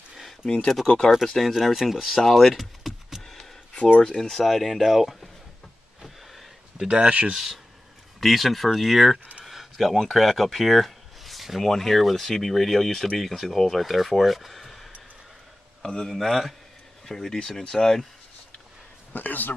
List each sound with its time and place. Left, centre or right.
0.8 s speech: centre
1.2 s speech: centre
2.1 s speech: centre
2.6 s a sound: centre
3.2 s a sound: centre
3.7 s speech: left
4.2 s speech: centre
6.9 s speech: right
7.3 s speech: centre
9.4 s a sound: centre
10.1 s speech: centre
16.1 s speech: centre
19.1 s a man's voice: left